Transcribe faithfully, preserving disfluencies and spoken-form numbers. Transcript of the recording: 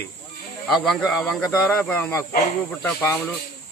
ఆ వంక ఆ వంక ద్వారా మాకు పురుగు పుట్ట పాములు.